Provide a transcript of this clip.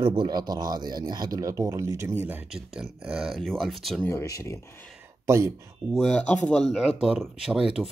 جربوا العطر هذا، يعني أحد العطور اللي جميلة جدا، اللي هو 1920. طيب، وأفضل عطر شريته.